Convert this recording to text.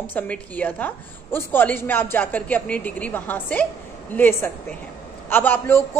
Submit किया था, उस कॉलेज में आप जाकर के अपनी डिग्री वहां से ले सकते हैं। अब आप लोग को।